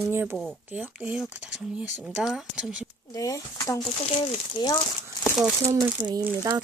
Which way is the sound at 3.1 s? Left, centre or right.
Left.